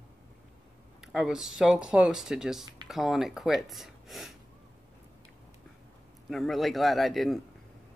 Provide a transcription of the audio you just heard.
I was so close to just calling it quits. And I'm really glad I didn't.